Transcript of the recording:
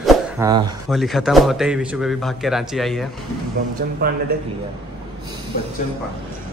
हाँ, होली खत्म होते ही विशु बेबी भाग के रांची आई है। बच्चन पांडे देख लिया? बच्चन पांडे।